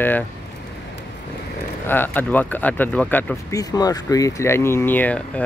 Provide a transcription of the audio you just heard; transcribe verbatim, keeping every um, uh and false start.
Адвок-, от адвокатов письма, что если они не